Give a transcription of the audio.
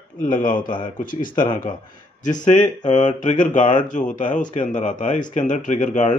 लगा होता है कुछ इस तरह का, जिससे ट्रिगर गार्ड जो होता है उसके अंदर आता है। इसके अंदर ट्रिगर गार्ड।